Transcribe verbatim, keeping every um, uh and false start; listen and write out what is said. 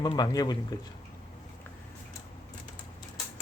망해버린 거죠.